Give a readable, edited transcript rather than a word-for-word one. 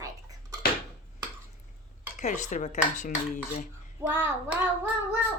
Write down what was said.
Koyduk. Karıştır bakalım şimdi iyice. Wow.